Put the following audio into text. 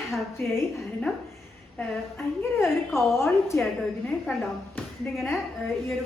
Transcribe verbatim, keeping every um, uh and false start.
ഹാപ്പിയായി. കാരണം ഭയങ്കര ഒരു ക്വാളിറ്റി ആട്ടോ ഇതിന്. കണ്ടോ, ഇതിങ്ങനെ ഈ ഒരു.